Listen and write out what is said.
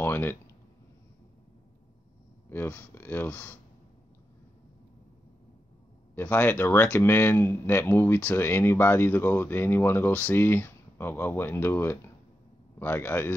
On it. If I had to recommend that movie to anybody to go, to anyone to go see, I wouldn't do it. Like,